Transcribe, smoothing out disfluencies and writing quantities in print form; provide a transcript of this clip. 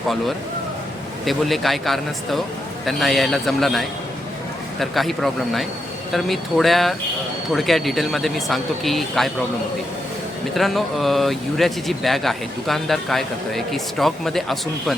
कॉलवर. ते बोलले काय कारणास्तव त्यांना यायला जमलं नाही, तर काही प्रॉब्लेम नाही. तर मी थोडक्यात डिटेलमध्ये मी सांगतो की काय प्रॉब्लेम होती. मित्रांनो, युरियाची जी बॅग आहे, दुकानदार काय करतो आहे की स्टॉकमध्ये असून पण.